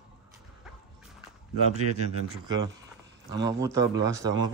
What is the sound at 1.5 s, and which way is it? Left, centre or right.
Speech, right.